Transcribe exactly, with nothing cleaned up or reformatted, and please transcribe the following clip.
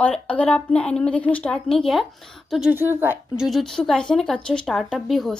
और अगर आपने एनिमे देखना स्टार्ट नहीं किया है तो जुजुत्सु जुजुत्सु काइसेन एक अच्छा स्टार्टअप भी हो।